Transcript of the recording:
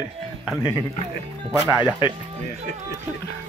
อันนี้หัวหน้าใหญ่